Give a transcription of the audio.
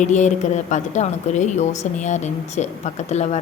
ரெடியாக இருக்கிறத பார்த்துட்டு அவனுக்கு ஒரு யோசனையாக இருந்துச்சு. பக்கத்தில்.